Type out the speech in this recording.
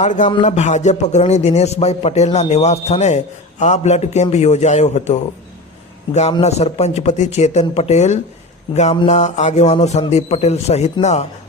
ગામના ભાજપ અગ્રણી દિનેશભાઈ પટેલના નિવાસસ્થાને આ બ્લડ કેમ્પ યોજાયો હતો. ગામના સરપંચ પતિ ચેતન પટેલ, ગામના આગેવાનો સંદીપ પટેલ સહિતના.